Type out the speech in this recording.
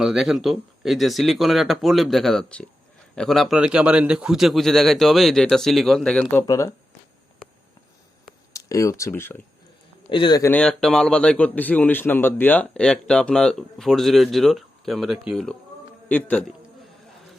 দেখেন তো, এই যে সিলিকনের একটা প্রলেপ দেখা যাচ্ছে। এখন আপনারা কি আমার এনে খুঁজে খুঁজে দেখাইতে হবে? এই যে এটা সিলিকন, দেখেন তো আপনারা। এই হচ্ছে বিষয়। এই যে দেখেন, এই একটা মাল বাদাই করতেছি 19 নাম্বার দিয়া, এই একটা আপনার 4080-র ক্যামেরা কি হইলো ইত্যাদি।